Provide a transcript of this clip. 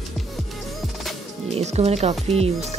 ये इसको मैंने काफ़ी यूज़।